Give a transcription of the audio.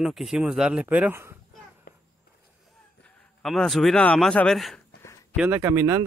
No quisimos darle, pero vamos a subir nada más a ver qué onda caminando.